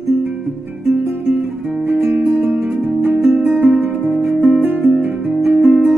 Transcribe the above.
(no speech)